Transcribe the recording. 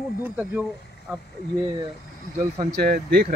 दूर दूर तक जो आप ये जल संचय देख रहे।